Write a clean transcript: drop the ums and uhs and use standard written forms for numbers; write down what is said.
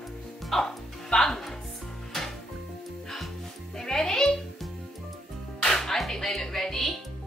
Oh, buns. They ready? I think they look ready.